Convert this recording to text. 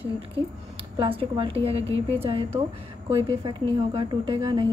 की plastic quality है, अगर गिर भी जाए तो कोई भी इफेक्ट नहीं होगा, टूटेगा नहीं।